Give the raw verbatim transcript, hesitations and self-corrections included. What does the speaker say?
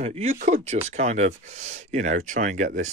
You could just kind of, you know, try and get this.